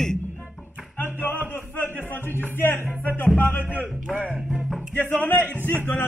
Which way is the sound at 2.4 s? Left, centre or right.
Left.